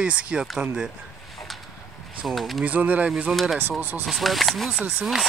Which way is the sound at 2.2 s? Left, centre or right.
Centre.